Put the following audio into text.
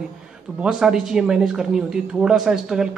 तो बहुत सारी चीज़ें मैनेज करनी होती है, थोड़ा सा स्ट्रगल।